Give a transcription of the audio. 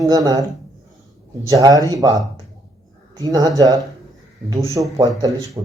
তেলেঙ্গানার জাহারিবাদ 3245 কোটি।